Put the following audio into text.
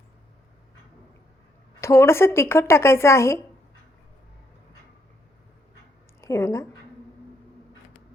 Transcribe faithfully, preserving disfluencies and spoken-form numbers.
थोडंसं तिखट टाकायचं आहे. हे बघा.